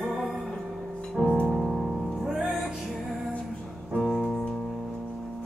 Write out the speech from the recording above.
Breaking.